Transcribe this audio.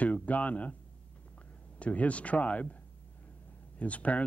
To Ghana, to his tribe. His parents.